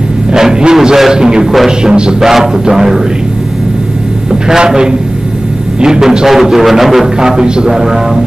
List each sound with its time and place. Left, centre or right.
0.3 s music: centre
1.8 s a man's voice: right
2.1 s music: centre
4.3 s a man's voice: centre
5.8 s music: centre
7.2 s a man's voice: centre
7.7 s music: centre